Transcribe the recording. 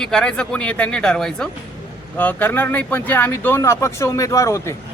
करायचं कोणी हे त्यांनी ठरवायचं. करणार नाही, पण जे आम्ही दोन अपक्ष उमेदवार होते.